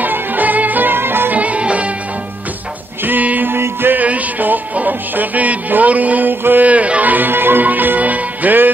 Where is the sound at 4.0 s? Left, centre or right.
Right.